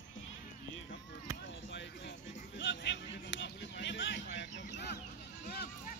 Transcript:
ดีครับผมต่อไปก็เป็นผู้เล่นของโรงเรียนผู้เล่นหมายเลข8ครับ